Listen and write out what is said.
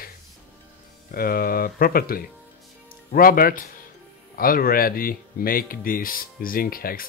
Properly. Robert already make this zinc hex.